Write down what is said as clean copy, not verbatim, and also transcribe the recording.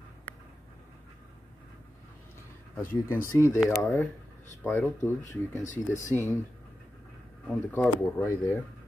As you can see, they are spiral tubes. You can see the seam on the cardboard right there.